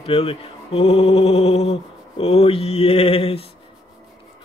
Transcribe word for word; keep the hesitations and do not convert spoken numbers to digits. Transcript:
Belly. Oh, oh yes.